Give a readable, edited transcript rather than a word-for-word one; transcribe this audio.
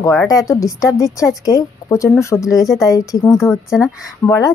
গলাটা এত ডিস্টার্ব দিচ্ছে আজকে, প্রচণ্ড সর্দি লেগেছে, তাই ঠিক মতো হচ্ছে না বলা।